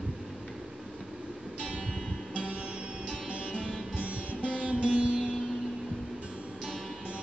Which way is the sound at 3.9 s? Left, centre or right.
Right.